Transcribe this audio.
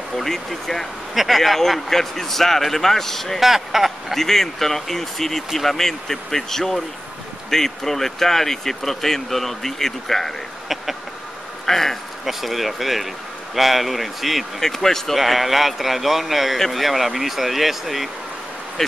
Politica e a organizzare le masse diventano infinitivamente peggiori dei proletari che pretendono di educare. Basta vedere la Fedeli, la Lorenzin, e questo l'altra donna, come si chiama, la ministra degli esteri.